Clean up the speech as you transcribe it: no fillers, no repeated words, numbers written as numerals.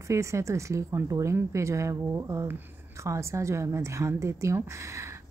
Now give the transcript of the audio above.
Face है तो इसलिए कॉन्टूरिंग पे जो है वो ख़ासा जो है मैं ध्यान देती हूँ।